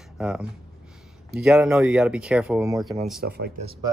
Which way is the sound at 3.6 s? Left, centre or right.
Right.